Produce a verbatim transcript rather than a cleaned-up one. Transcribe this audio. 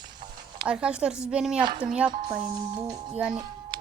Arkadaşlar, siz benim yaptığımı yapmayın. Bu yani.